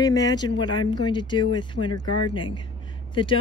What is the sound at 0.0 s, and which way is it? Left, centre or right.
A woman's voice, centre.